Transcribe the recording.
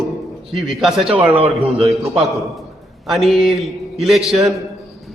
ही विकासाच्या वळणावर घेऊन जावी कृपा करून. आणि इलेक्शन.